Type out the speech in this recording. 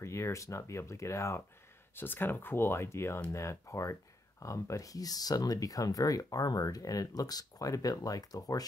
For years to not be able to get out. So it's kind of a cool idea on that part. But he's suddenly become very armored, and it looks quite a bit like the horse.